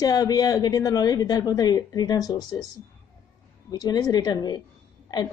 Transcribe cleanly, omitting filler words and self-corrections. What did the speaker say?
We are getting the knowledge with the help of the written sources, which one is written way. And